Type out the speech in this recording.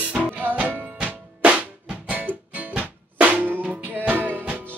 So catch.